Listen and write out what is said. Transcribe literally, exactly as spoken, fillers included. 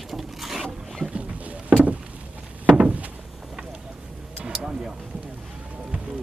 ก้อนเดียว